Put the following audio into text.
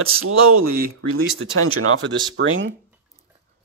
Let's slowly release the tension off of this spring.